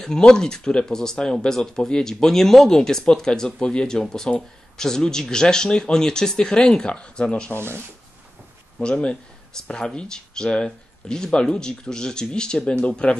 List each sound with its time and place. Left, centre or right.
0.0 s speech: centre
7.5 s speech: right
8.7 s speech: left